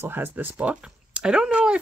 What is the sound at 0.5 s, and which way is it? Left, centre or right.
Speech, right.